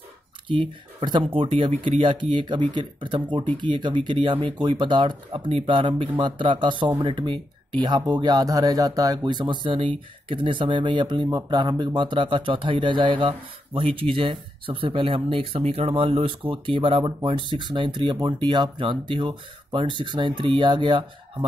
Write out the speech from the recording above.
कि प्रथम कोटि अभिक्रिया की एक प्रथम कोटि की एक अभिक्रिया में कोई पदार्थ अपनी प्रारंभिक मात्रा का 100 मिनट में टी हाफ हो गया, आधा रह जाता है, कोई समस्या नहीं। कितने समय में ये अपनी प्रारंभिक मात्रा का चौथा ही रह जाएगा, वही चीज़ है। सबसे पहले हमने एक समीकरण मान लो इसको, के बराबर 0.693 upon T half, जानते हो 0.693 आ गया।